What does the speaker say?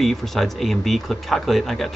for sides A and B, click calculate, and I got